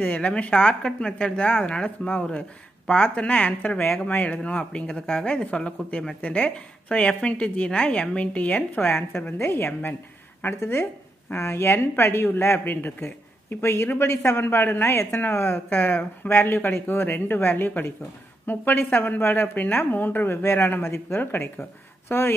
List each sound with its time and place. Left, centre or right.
0.0 s a woman's voice: left
8.8 s a woman's voice: left
13.6 s a woman's voice: left